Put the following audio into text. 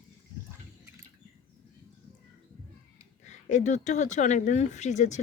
এই দুধটা হচ্ছে অনেকদিন ফ্রিজে ছিল।